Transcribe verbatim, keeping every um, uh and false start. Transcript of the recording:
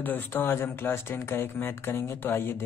दोस्तों आज हम क्लास टेन का एक मैथ करेंगे, तो आइए।